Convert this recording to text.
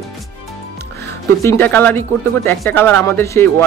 তো তিনটা কালারই করতে করতে একটা কালার আমাদের সেই